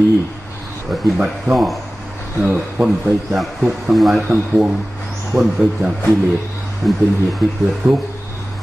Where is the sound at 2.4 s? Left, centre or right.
Centre.